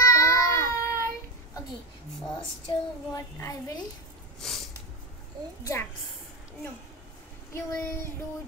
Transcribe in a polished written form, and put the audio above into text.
Okay, first what I will jumps. No, you will do.